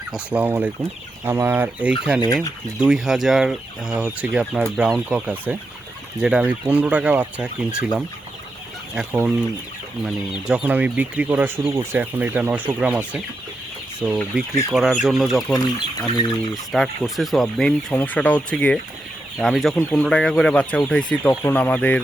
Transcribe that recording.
আসসালামু আলাইকুম। আমার এইখানে 2000 হচ্ছে কি আপনার ব্রাউন কক আছে, যেটা আমি 15 টাকা বাচ্চা কিনছিলাম। এখন মানে যখন আমি বিক্রি করা শুরু করছি, এখন এটা 900 গ্রাম আছে। সো বিক্রি করার জন্য যখন আমি স্টার্ট করছি, সো মেইন সমস্যাটা হচ্ছে গিয়ে আমি যখন 15 টাকা করে বাচ্চা উঠাইছি তখন আমাদের